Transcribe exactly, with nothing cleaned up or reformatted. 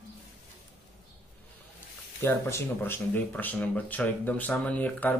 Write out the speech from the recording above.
ત્યાર પછીનો પ્રશ્ન જોઈએ, પ્રશ્ન નંબર છ, એકદમ સામાન્ય. એક.